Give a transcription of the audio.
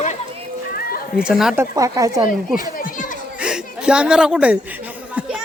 हिचं नाटक पहा काय चालू. कुठं कॅमेरा कुठे आहे?